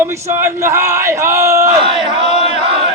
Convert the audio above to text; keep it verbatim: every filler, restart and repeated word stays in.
Commission high high.